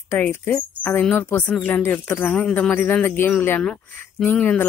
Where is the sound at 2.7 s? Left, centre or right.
Left.